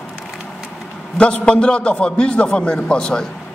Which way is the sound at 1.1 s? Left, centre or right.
Centre.